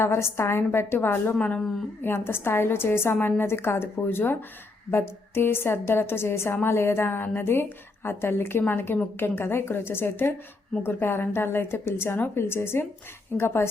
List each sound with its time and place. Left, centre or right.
0.0 s a woman's voice: left
1.4 s speech: centre
2.0 s a woman's voice: left